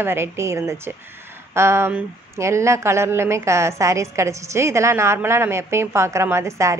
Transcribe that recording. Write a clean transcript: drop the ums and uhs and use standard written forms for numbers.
Variety இருந்துச்சு. எல்லா கலர்லையுமே சாரீஸ் கிடச்சிச்சு. இதெல்லாம் நார்மலாக நம்ம எப்பயும் பார்க்குற மாதிரி சாரீ.